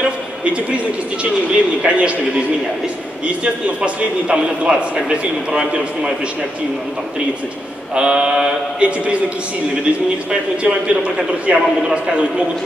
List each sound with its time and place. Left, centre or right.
0.0 s a sound: right
1.5 s a man's voice: right
3.8 s a man's voice: right
7.9 s a man's voice: right
10.6 s a man's voice: right